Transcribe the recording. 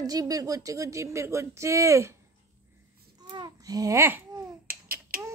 জিভ বের করছে গো, জিভ বের করছে। হ্যাঁ।